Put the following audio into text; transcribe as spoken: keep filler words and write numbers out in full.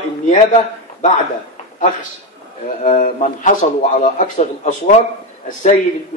النيابة بعد أخذ من حصلوا على أكثر الأصوات السيد.